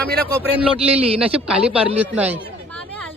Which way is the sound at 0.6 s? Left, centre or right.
Centre.